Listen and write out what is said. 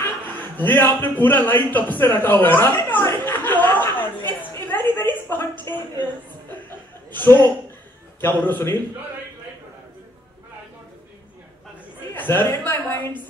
ये आपने पूरा लाइन तब से रटा हुआ है ना? No, it's very, very spontaneous. So, क्या बोल रहे हो Sunil? Sir? See, I read my mind.